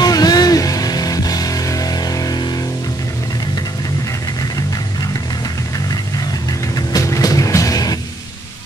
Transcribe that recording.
Leave.